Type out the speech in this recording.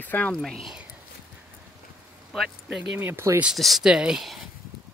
Found me. But they gave me a place to stay.